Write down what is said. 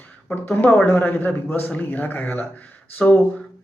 But ತುಂಬ ಒಳ್ಳೆಯವರಾಗಿದ್ದರೆ big ಬಾಸಲ್ಲಿ ಇರೋಕ್ಕಾಗಲ್ಲ. So.